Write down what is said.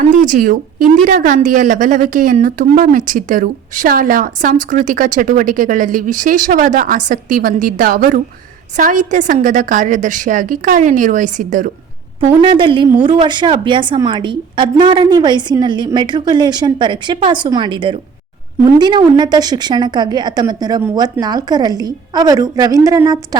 ಗಾಂಧೀಜಿಯು ಇಂದಿರಾ ಗಾಂಧಿಯ ಲವಲವಿಕೆಯನ್ನು ತುಂಬ ಮೆಚ್ಚಿದ್ದರು. ಶಾಲಾ ಸಾಂಸ್ಕೃತಿಕ ಚಟುವಟಿಕೆಗಳಲ್ಲಿ ವಿಶೇಷವಾದ ಆಸಕ್ತಿ ಹೊಂದಿದ್ದ ಅವರು ಸಾಹಿತ್ಯ ಸಂಘದ ಕಾರ್ಯದರ್ಶಿಯಾಗಿ ಕಾರ್ಯನಿರ್ವಹಿಸಿದ್ದರು. ಪೂನಾದಲ್ಲಿ 3 ವರ್ಷ ಅಭ್ಯಾಸ ಮಾಡಿ 16ನೇ ವಯಸ್ಸಿನಲ್ಲಿ ಮೆಟ್ರಿಕ್ಯುಲೇಷನ್ ಪರೀಕ್ಷೆ ಪಾಸು ಮಾಡಿದರು. ಮುಂದಿನ ಉನ್ನತ ಶಿಕ್ಷಣಕ್ಕಾಗಿ 1934ರಲ್ಲಿ ಅವರು ರವೀಂದ್ರನಾಥ್.